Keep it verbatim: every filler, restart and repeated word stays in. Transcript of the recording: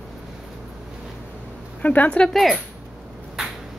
Bounce it up there.